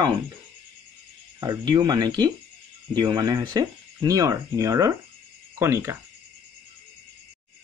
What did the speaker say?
আৰু ডিউ মানে কি? ডিউ মানে হৈছে নিয়ৰ, নিয়ৰৰ কণিকা।